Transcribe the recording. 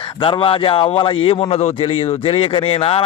దర్వాజా అవ్వల ఏమున్నదో తెలియదు. తెలియకనే నానా.